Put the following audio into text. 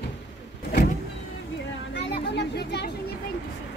Ale ona powiedziała, że nie będzie siedzieć.